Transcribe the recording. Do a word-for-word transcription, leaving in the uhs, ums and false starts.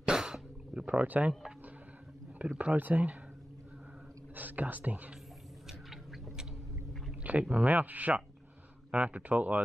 Bit of protein. Bit of protein. Disgusting. Keep my mouth shut. I don't have to talk like